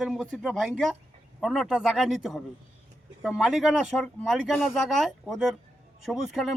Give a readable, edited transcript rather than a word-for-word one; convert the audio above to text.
মসজিদটা ভাঙ্গা অন্য একটা জায়গায় নিতে হবে। তো মালিকানা জায়গায় ওদের সবুজ খানের।